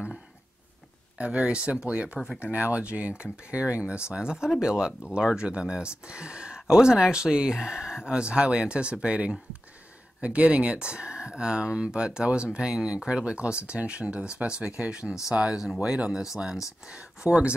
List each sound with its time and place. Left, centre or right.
1.1 s speech: right